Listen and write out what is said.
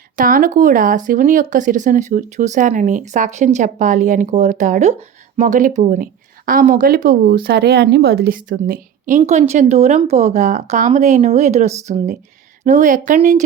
తాను కూడా శివుని యొక్క శిరస్సును చూశానని సాక్ష్యం చెప్పాలి అని కోరుతాడు మొగలి పువ్వుని. ఆ మొగలి పువ్వు సరే అని బదులిస్తుంది. ఇంకొంచెం దూరం పోగా కామధేనువు ఎదురొస్తుంది. నువ్వు ఎక్కడి నుంచి